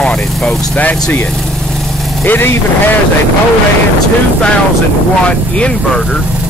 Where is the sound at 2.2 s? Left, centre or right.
Left.